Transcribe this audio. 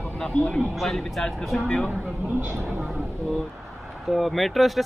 अपना phone mobile भी charge कर सकते हो। तो मेट्रो स्टेशन।